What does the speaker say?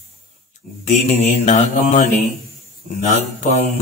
దీనిని నాగమ్మని నాగుపాము.